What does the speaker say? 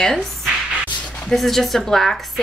This is just a black